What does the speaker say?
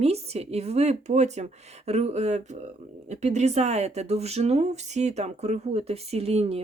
Місці, і ви потім підрізаєте довжину, всі там коригуєте всі лінії.